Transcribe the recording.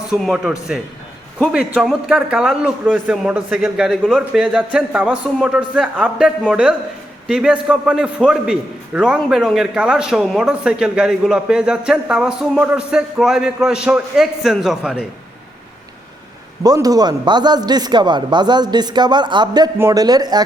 তাবাসসুম মোটরসে। খুবই চমৎকার colour look রয়েছে মোটরসাইকেল গাড়িগুলোর, পেয়ে যাচ্ছেন Tabassum মোটরসে। Update model TVS company 4V, রং বেরঙের কালার সহ মোটরসাইকেল গাড়িগুলো পেয়ে যাচ্ছেন তাবাসসুম মোটরসে ক্রয় বিক্রয় সহ এক্সচেঞ্জ অফারে। বন্ধুগণ, বাজাজ discover update মডেলের।